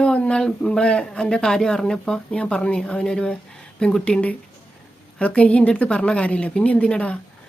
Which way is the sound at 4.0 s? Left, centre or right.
Left.